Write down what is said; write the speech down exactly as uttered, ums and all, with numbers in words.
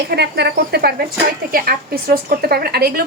এখানে আপনারা করতে পারবেন ছয় থেকে আট পিস রোস্ট করতে পারবেন। আর এগুলো।